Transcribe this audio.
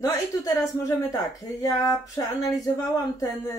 No i tu teraz możemy tak, ja przeanalizowałam ten